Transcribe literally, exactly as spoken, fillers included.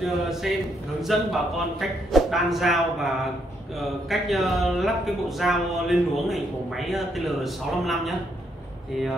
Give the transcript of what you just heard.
Sẽ hướng dẫn bà con cách đan dao và cách lắp cái bộ dao lên luống này của máy T L sáu năm năm nhé. Thì.